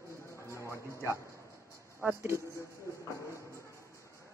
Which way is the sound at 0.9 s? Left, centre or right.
Right.